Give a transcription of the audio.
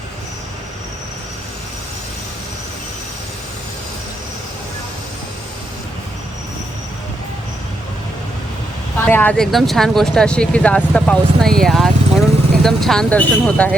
आणि आज एकदम छान गोष्ट अशी की जास्त पाऊस नाही आहे आज, म्हणून एकदम छान दर्शन होत आहे.